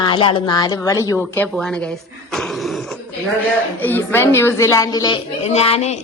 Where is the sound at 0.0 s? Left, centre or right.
Centre.